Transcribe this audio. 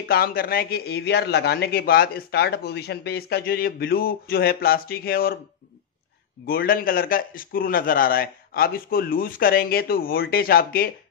काम करना है कि AVR लगाने के बाद स्टार्ट पोजीशन पे इसका जो ये ब्लू जो है प्लास्टिक है और गोल्डन कलर का स्क्रू नजर आ रहा है, आप इसको लूज करेंगे तो वोल्टेज आपके